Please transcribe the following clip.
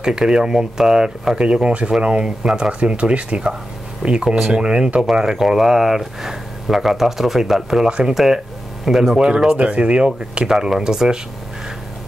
Que querían montar aquello como si fuera una atracción turística y como un monumento para recordar la catástrofe y tal. Pero la gente del No quiere que pueblo esté ahí. Decidió quitarlo. Entonces.